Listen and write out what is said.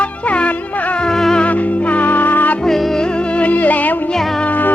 ฉันมา ทาพื้นแล้วยา